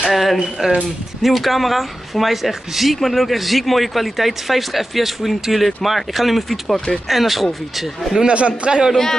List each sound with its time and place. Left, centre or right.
0.1 s speech: centre
8.2 s a man's voice: right